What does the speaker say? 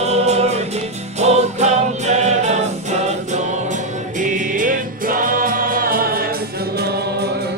Him. Oh, come, let us adore Him, Christ the Lord.